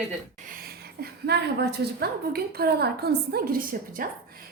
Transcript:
Ederim. Merhaba çocuklar. Bugün paralar konusuna giriş yapacağız.